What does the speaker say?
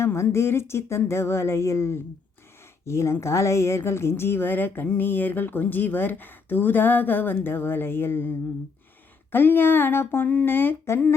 மந்திரிச்சி தந்த வளையல். இளங்காளையர்கள் கெஞ்சி வர கன்னியர்கள் கொஞ்சி வர தூதாக வந்த வளையல். கல்யாண பொண்ணு கண்ண.